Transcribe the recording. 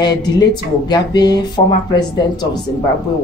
The late Mugabe, former president of Zimbabwe,